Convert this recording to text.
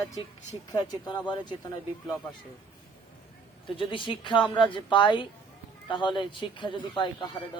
শিক্ষায় চেতনা বাড়ে, চেতনায় বিপ্লব আসে। তো যদি শিক্ষা আমরা যে পাই, তাহলে শিক্ষা যদি পাই কাহারে।